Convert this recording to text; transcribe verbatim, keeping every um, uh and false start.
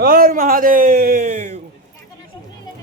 Har Mahadev.